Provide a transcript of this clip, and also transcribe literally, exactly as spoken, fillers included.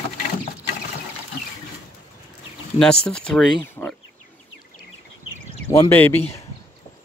Nest of three. One baby.